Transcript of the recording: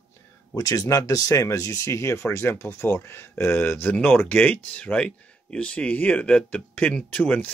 which is not the same as you see here, for example, for the NOR gate, right? You see here that the pin 2 and